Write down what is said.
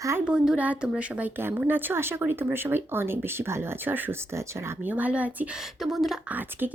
High বন্ধুরা, তোমরা সবাই কেমন আছো? আশা করি তোমরা সবাই অনেক বেশি ভালো আছো আর সুস্থ আছো, আর আমিও ভালো আছি। তো বন্ধুরা, আজকে